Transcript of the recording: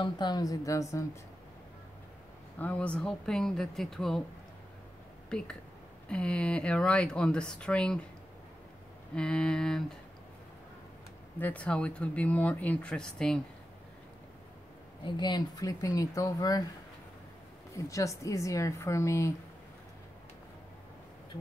Sometimes it doesn't. I was hoping that it will pick a ride on the string, and that's how it will be more interesting. Again, flipping it over, it's just easier for me.